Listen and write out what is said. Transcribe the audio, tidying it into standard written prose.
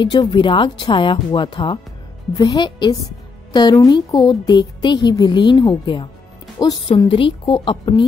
जो विराग छाया हुआ था वह इस तरुणी को देखते ही विलीन हो गया। उस सुंदरी को अपनी